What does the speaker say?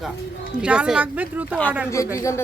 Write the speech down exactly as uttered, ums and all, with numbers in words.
যার লাগবে দ্রুত অর্ডার করবেন। যে ডিজাইনটা।